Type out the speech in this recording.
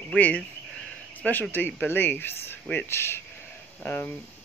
With special deep beliefs which